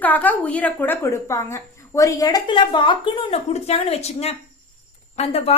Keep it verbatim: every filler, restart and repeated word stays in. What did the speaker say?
உயிரை கூட கொடுப்பாங்க. ஒரு இடத்துல வாக்குன்னு ஒண்ணு கொடுத்தாங்கன்னு வச்சுக்கோங்க, அந்த.